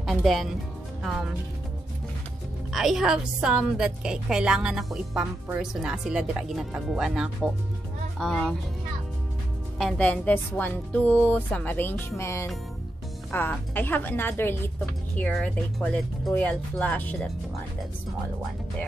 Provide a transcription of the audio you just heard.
And then, I have some that kailangan ako i-pamper. So, na sila dira ginataguan nako. And then this one too, some arrangement. I have another litok here. They call it Royal Flush. That one, that small one there.